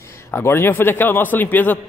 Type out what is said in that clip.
Agora a gente vai fazer aquela nossa limpeza.